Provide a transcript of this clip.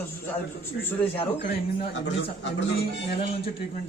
సురేష్ గారు. ఇక్కడ ఎన్ని నెలల నుంచి ట్రీట్మెంట్?